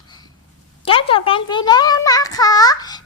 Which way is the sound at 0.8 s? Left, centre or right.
Centre.